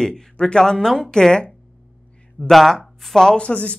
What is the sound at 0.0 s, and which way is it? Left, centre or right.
Speech, centre.